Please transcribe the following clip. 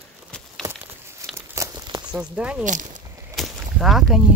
Создание, как они.